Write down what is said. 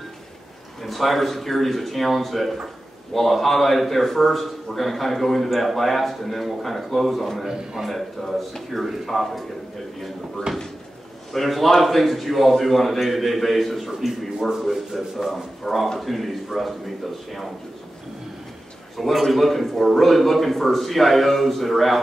And cybersecurity is a challenge that, while I highlight it there first, we're going to kind of go into that last, and then we'll kind of close on that security topic at the end of the brief. But there's a lot of things that you all do on a day-to-day basis for people you work with that are opportunities for us to meet those challenges. So what are we looking for? We're really looking for CIOs that are out.